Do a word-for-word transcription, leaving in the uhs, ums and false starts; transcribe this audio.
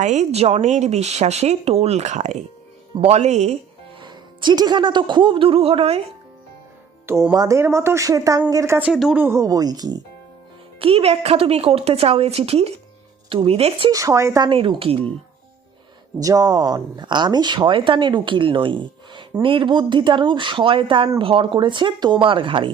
জনের বিশ্বাসে টোল খায়, বলে, চিঠিখানা তো খুব দুরূহ নয়। তোমাদের মতো শ্বেতাঙ্গের কাছে দুরূহ বই কি? কি ব্যাখ্যা তুমি করতে চাও এ চিঠির? তুমি দেখছি শয়তানের উকিল। জন, আমি শয়তানের উকিল নই, নির্বুদ্ধিতারূপ শয়তান ভর করেছে তোমার ঘাড়ে।